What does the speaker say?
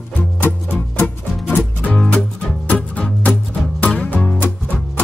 (no speech)